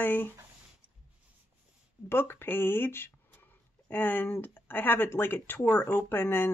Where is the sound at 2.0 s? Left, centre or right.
Left.